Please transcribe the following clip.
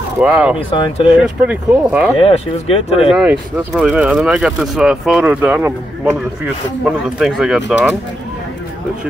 Wow. Amy signed today. She was pretty cool, huh? Yeah, she was good today. Very nice. That's really nice. And then I got this photo done. One of the things I got done that she